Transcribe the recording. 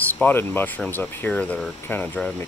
Spotted mushrooms up here that are kind of driving me